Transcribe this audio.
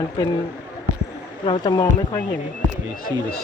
มันเป็นเราจะมองไม่ค่อยเห็น You see the